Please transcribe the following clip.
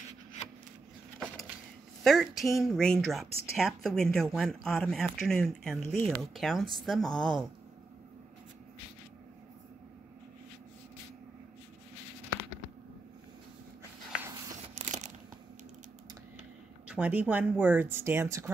13 raindrops tap the window one autumn afternoon, and Leo counts them all. 21 words dance across.